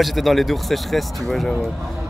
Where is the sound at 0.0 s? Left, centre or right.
Centre.